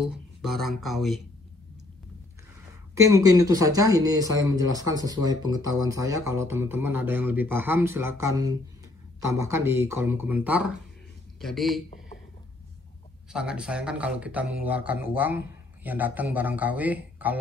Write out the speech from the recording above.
barang KW. Oke, mungkin itu saja. Ini saya menjelaskan sesuai pengetahuan saya. Kalau teman-teman ada yang lebih paham, silakan tambahkan di kolom komentar. Jadi sangat disayangkan kalau kita mengeluarkan uang yang datang barang KW. Kalau